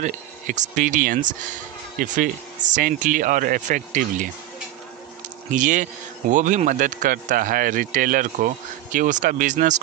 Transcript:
Experience efficiently और effectively. ये वो भी मदद करता है रिटेलर को कि उसका बिजनेस।